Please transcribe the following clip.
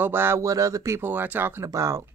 Go by what other people are talking about.